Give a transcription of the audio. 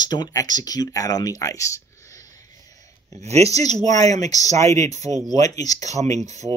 Don't execute out on the ice. This is why I'm excited for what is coming for.